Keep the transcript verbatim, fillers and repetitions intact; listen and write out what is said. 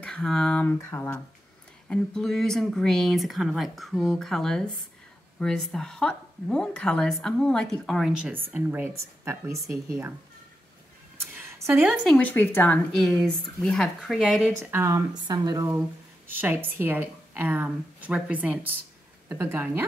Calm colour. And blues and greens are kind of like cool colours, whereas the hot, warm colours are more like the oranges and reds that we see here. So the other thing which we've done is we have created um, some little shapes here um, to represent the begonia.